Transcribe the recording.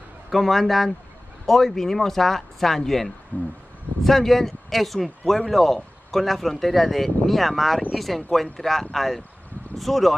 ¿Cómo andan? Hoy vinimos a Sanyuan. Sanyuan es un pueblo con la frontera de Myanmar y se encuentra al suroeste.